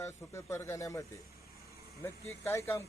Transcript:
सुपे परगण्यामध्ये नक्की काय काम?